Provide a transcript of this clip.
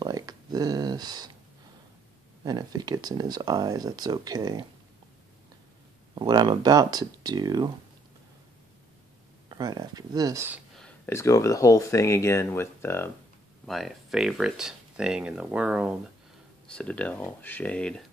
Like this. And if it gets in his eyes, that's okay. What I'm about to do right after this is go over the whole thing again with my favorite thing in the world, Citadel Shade.